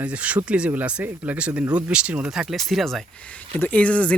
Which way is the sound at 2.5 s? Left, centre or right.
Centre.